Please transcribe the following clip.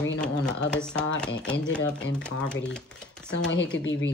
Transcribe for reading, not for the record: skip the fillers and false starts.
Greener on the other side and ended up in poverty. Someone here could be